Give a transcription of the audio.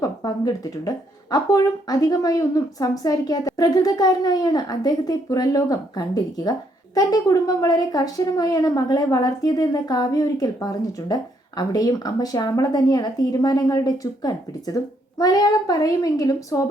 പങ്കെടുത്തിട്ടുണ്ട്. അപ്പോഴും അധികമായി ഒന്നും സംസാരിക്കാത്ത പ്രകൃതക്കാരനായാണ് അദ്ദേഹത്തെ പുറംലോകം കണ്ടിരിക്കുക. തന്റെ കുടുംബം വളരെ കർശനമായാണ് മകളെ വളർത്തിയതെന്ന് കാവ്യ ഒരിക്കൽ പറഞ്ഞിട്ടുണ്ട്. അവിടെയും അമ്മ ശ്യാമള തന്നെയാണ് തീരുമാനങ്ങളുടെ ചുക്കാൻ പിടിച്ചതും. മലയാളം പറയുമെങ്കിലും.